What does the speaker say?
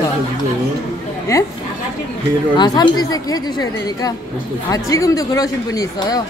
지금 예? 회를 아, 삼시세끼 해주셔야 되니까. 아, 지금도 그러신 분이 있어요?